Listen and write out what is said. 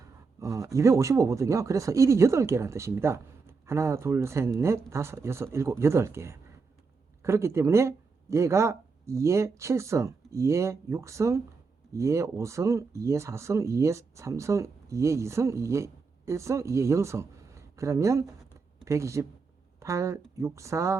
255거든요. 그래서 1이 8개라는 뜻입니다. 하나, 둘, 셋, 넷, 다섯, 여섯, 일곱, 8개. 그렇기 때문에 얘가 2의 7승, 2의 6승, 2의 5승, 2의 4승, 2의 3승, 2의 2승, 2의 1승, 2의 0승. 그러면 128, 6, 4,